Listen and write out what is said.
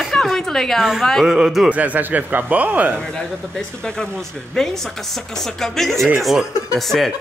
Fica muito legal, vai. Ô, Du, você acha que vai ficar boa? Na verdade, eu tô até escutando aquela música. Vem, soca, soca, soca, vem, soca, Ei, ô, é sério.